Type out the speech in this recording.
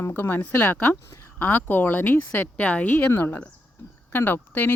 നമുക്ക് മനസ്സിലാക്കാം ആ കോളനി സെറ്റായി എന്നുള്ളത്. കണ്ടോ, തേനീച്ച.